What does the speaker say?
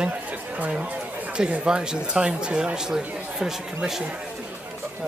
I'm taking advantage of the time to actually finish a commission.